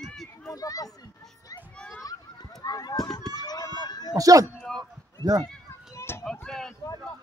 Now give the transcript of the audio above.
Martial. Bien.